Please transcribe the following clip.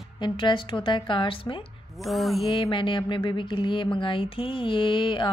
Interest होता है cars में। तो ये मैंने अपने बेबी के लिए मंगाई थी। ये।